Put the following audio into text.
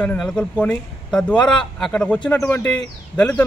నెలకొల్పుకొని తద్వారా అక్కడికి వచ్చినటువంటి దళిత.